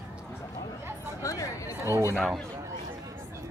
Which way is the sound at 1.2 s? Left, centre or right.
Left.